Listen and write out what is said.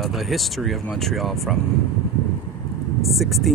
The history of Montreal from 16.